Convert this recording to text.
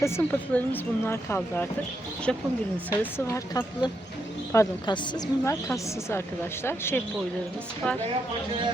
Kasım patılarımız bunlar kaldı artık. Japon gülün sarısı var katlı. Pardon, kassız. Bunlar kassız arkadaşlar. Şef boylarımız var.